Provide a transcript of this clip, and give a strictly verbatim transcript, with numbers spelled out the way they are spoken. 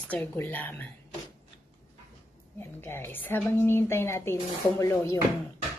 Mister Gulaman. Yan guys. Habang hinihintay natin kumulo yung